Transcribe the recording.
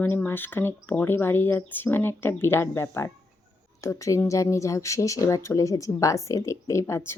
মানে মাসখানেক পরে বাড়ি যাচ্ছি, মানে একটা বিরাট ব্যাপার। তো ট্রেন জার্নি যাই হোক শেষ, এবার চলে এসেছি বাসে, দেখতেই পাচ্ছ।